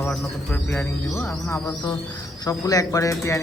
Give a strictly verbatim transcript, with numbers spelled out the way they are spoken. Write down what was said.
আবার নতুন করে পেয়ারিং দিব। এখন আপাতত সবগুলো একবারে পেয়ারিং।